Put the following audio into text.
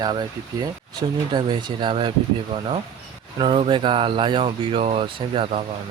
ပဲဖြစ်ဖြစ် ဆွေးနွေးတိုင်ပင်ချင်တာပဲဖြစ်ဖြစ်ပေါ့နော်။ ကျွန်တော်တို့ဘက်က လာရောက်ပြီးတော့ ရှင်းပြသွားပါမယ်။